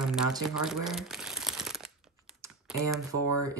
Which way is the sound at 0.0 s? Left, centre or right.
Centre.